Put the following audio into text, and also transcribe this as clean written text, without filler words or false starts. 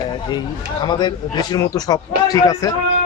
এই আমাদের দেশের মতো সব ঠিক আছে।